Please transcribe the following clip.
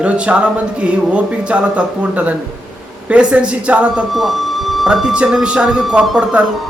ఈరోజు చాలామందికి ఓపిక చాలా తక్కువ ఉంటుందండి, పేషెన్సీ చాలా తక్కువ. ప్రతి చిన్న విషయానికి కోప్పడతారు.